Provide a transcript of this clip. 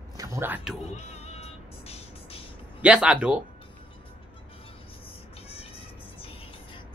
Come on, Ado. Yes, Ado.